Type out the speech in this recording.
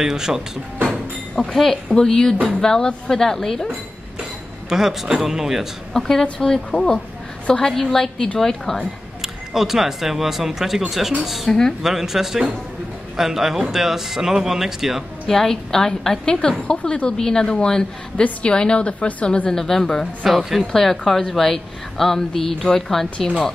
You shot. Okay, will you develop for that later? Perhaps, I don't know yet. Okay, that's really cool. So how do you like the DroidCon? Oh, it's nice. There were some practical sessions, very interesting. And I hope there's another one next year. Yeah, I think hopefully there'll be another one this year. I know the first one was in November, so if we play our cards right, the DroidCon team will